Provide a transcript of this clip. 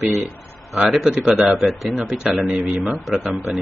ආර්ය ප්‍රතිපදාව පැත්තෙන් අපි චලනය වීමක් ප්‍රකම්පනය.